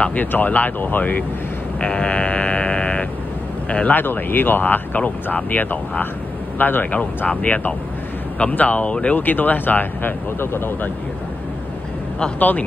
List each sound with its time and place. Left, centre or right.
0.1 s speech: left
1.8 s sheep: centre
3.9 s speech: left
9.1 s speech: left
12.4 s speech: left